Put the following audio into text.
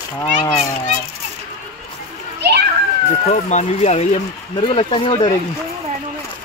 हाँ देखो मानवी भी आ गई है, मेरे को लगता नहीं वो डरेगी।